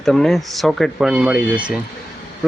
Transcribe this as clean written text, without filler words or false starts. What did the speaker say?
તમને સોકેટ પણ મળી જશે.